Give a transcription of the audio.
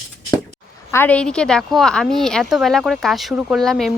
আর এইদিকে দেখো আমি এত বেলা করে কাজ শুরু করলাম।